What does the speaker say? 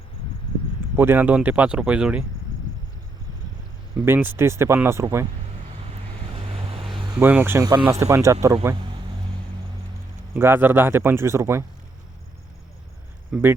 पुदिना 2 ते 5 रुपये जोडी. बीन्स 30 ते 50 रुपये. भुईमुग शेंग 50 ते 75 रुपये. गाजर 10 ते 25 रुपये. बीट.